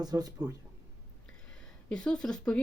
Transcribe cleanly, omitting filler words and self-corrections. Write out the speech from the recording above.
Господь. Ісус розповів.